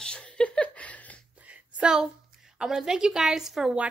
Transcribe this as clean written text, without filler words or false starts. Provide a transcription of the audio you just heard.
So I want to thank you guys for watching.